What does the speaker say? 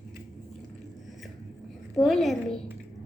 Böyle mi?